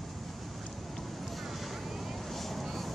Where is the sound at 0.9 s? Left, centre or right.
Centre.